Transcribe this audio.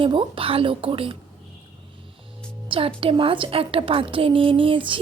নেব ভালো করে। চারটে মাছ একটা পাত্রে নিয়ে নিয়েছি।